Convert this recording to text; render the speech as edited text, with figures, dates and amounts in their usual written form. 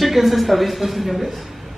Chéquense esta vista, señores.